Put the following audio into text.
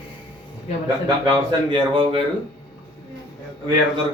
గవర్సన్ వీరబాబు గారు, వీరదుర్గ.